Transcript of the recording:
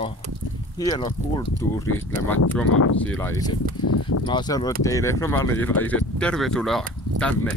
Hieno kulttuuri nämä romanialaiset. Mä sanon teille romanialaiset, tervetuloa tänne.